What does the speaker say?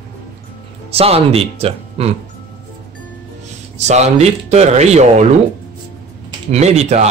Salandit. Salandit, Riolu, Meditite.